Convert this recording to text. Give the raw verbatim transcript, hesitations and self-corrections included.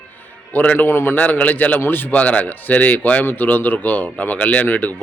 ஒரு ரெண்டு மூணு மணி நேரம் கழிச்சு எல்லாம் முழிச்சு பார்க்குறாங்க. சரி, கோயம்புத்தூர் வந்திருக்கோம், நம்ம கல்யாண வீட்டுக்கு.